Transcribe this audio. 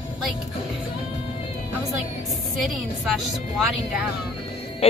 Like, I was like sitting slash squatting down.